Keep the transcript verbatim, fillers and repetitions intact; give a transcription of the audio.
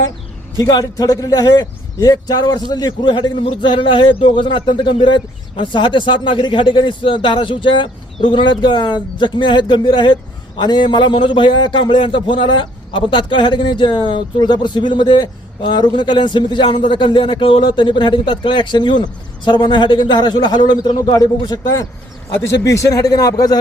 ही गाडी थडकलेली आहे. एक चार वर्षाचा लेकरू ह्या ठिकाणी मृत झालेला आहे. दोघ जण अत्यंत गंभीर आहेत आणि सहा ते सात नागरिक ह्या ठिकाणी स- धाराशिवच्या रुग्णालयात ग- जखमी आहेत, गंभीर आहेत. आणि मला मनोज भैया कांबळे यांचा फोन आला. आपण तात्काळ ह्या ठिकाणी ज- तुळजापूर सिव्हिलमध्ये अ, रुग्ण कल्याण समितीच्या आनंदाचा कंदे यांना कळवलं. त्यांनी पण ह्या ठिकाणी तात्काळ ॲक्शन घेऊन सर्वांना ह्या ठिकाणी धाराशिवला हलवलं. मित्रांनो, गाडी बघू शकता, अतिशय भीषण ह्या ठिकाणी अपघात झाला.